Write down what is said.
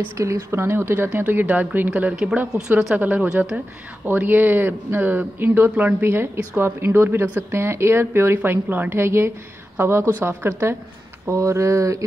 इसके लीव्स पुराने होते जाते हैं तो ये dark green colour के बड़ा खूबसूरत सा कलर हो जाता है। और ये इंडोर प्लांट भी है, इसको आप इंडोर भी रख सकते हैं। Air purifying plant है, ये हवा को साफ़ करता है। और।